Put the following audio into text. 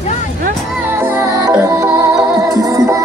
And.